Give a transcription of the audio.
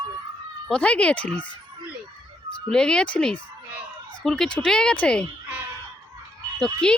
কোথায় গিয়েছিলিস? স্কুলে গিয়েছিলিস? স্কুল কি ছুটি হয়ে গেছে? তো কি?